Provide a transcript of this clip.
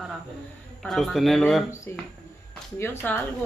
Para sostenerlo, ¿verdad? Sí. Yo salgo.